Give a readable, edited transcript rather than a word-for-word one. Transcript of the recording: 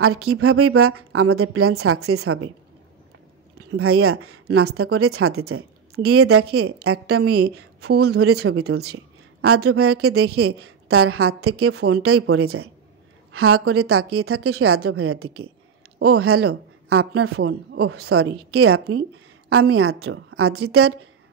আর কিভাবেই বা আমাদের plan success হবে। ভাইয়া নাস্তা করে ছাদে যায়। গিয়ে দেখে একটা মেয়ে ফুল ধরে ছবি তুলছে। আদ্র ভাইয়াকে দেখে তার হাত থেকে ফোনটাই পড়ে যায়। হা করে তাকিয়ে থাকে সে আদ্র ভাইয়ার দিকে। ও হ্যালো, আপনার ফোন। ওহ সরি, কে আপনি? আমি আদ্র, আদ্রিতার।